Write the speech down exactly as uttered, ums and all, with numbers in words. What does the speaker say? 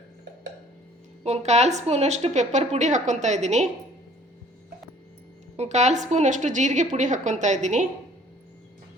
ಒಂದು ಕಾಲು ಸ್ಪೂನಷ್ಟು ಪೆಪ್ಪರ್ ಪುಡಿ ಹಾಕ್ಕೊತಾ ಇದ್ದೀನಿ. ಒಂದು ಕಾಲು ಸ್ಪೂನಷ್ಟು ಜೀರಿಗೆ ಪುಡಿ ಹಾಕ್ಕೊತಾ ಇದ್ದೀನಿ.